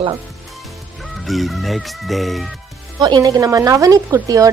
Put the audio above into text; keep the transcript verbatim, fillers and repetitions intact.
The next day. இன்றைக்கி நம்ம நவநீத் குட்டியோட.